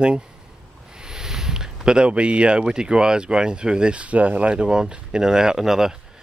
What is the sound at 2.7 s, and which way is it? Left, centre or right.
Speech, centre.